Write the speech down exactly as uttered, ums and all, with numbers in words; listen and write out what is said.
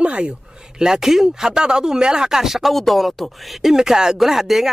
Ma hayo, laakiin haddaad aduu meelaha qaar shaqo u doonato, iminka golaha deegaan.